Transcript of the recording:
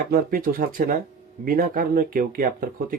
আপনার পিছু ছাড়ছে না? বিনা কারণে কেউ কি আপনার ক্ষতি?